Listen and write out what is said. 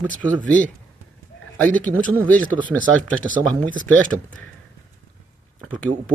Muitas pessoas vê. Ainda que muitas não vejam todas as mensagens, prestem atenção, mas muitas prestam. Porque o povo